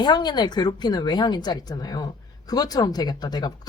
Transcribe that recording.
내향인을 괴롭히는 외향인 짤 있잖아요. 그것처럼 되겠다. 내가.